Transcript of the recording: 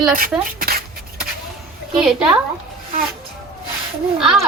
লাগছে কি এটা?